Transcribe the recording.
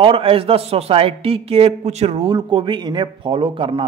और as the society के कुछ रूल को भी इन्हें फॉलो करना।